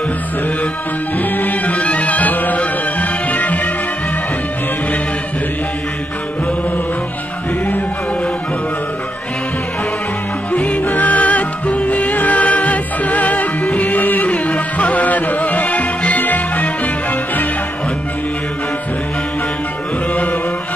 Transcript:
ساكنين الحارة، عندي غزيل راح فيها مرة. بيناتكم يا ساكنين الحارة، عندي غزيل راح.